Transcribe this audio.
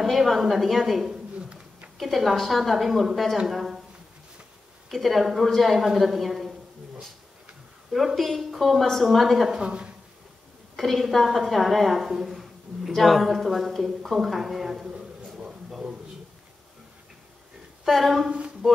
وہے وانگ ندیاں دے، کتے لاشاں دا وی مل پے جاندا، کتے رل جائے وانگ ردیاں دے۔ روٹی کھوہ معصوماں دے ہتھوں، خریددا ہتھیار ہے آدمی، جانور توں ودھ کے خونخوار ہے آدمی۔ دھرم۔